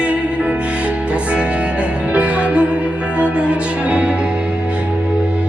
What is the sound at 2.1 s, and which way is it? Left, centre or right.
Music, right.